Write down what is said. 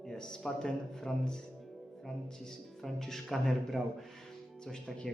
Jest Spaten Franziskaner Brau, coś takiego.